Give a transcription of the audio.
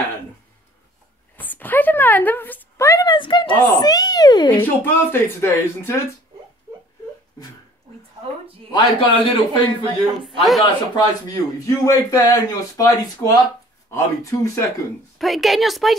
Spider-Man! The Spider-Man's come to see you! It's your birthday today, isn't it? We told you. I've got a little thing for you. I've got a surprise for you. If you wait there in your Spidey squad, I'll be 2 seconds. But get in your Spidey.